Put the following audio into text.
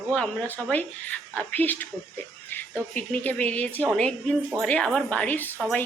আমরা সবাই ফিস্ট করতে। তো পিকনিকে বেরিয়েছি অনেক দিন পরে, আবার বাড়ির সবাই।